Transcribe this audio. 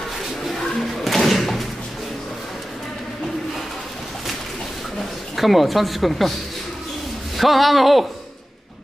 Komm mal, 20 Sekunden, komm. Komm, Arme hoch!